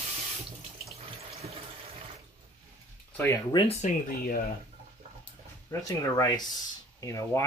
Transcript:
So yeah, rinsing the rice, you know,